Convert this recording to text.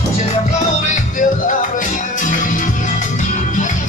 De flores te.